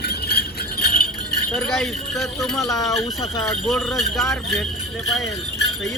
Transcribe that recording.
तर गाईज, तर तुम्हाला ऊसाचा गोड रसगार भेटले पाहिजे तर.